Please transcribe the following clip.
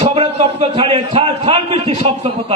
সবরে তপ্ত ছাড়িয়ে ছাড় ছাড় মিষ্টি সপ্তপতা।